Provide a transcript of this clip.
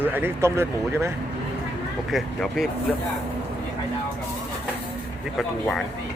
อันนี้ต้มเลือดหมูใช่ไหม โอเค เดี๋ยวพี่เลือก นี่ปลาทูหวาน